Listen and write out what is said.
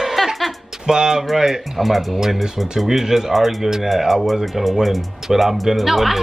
5 right. I'm about to win this one too. We were just arguing that I wasn't going to win, but I'm going to win.